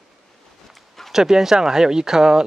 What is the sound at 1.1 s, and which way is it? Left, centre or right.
Speech, centre.